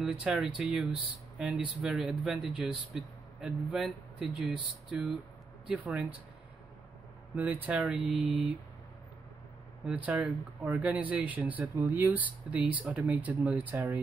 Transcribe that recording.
Military to use, and is very advantageous to different military organizations that will use these automated military.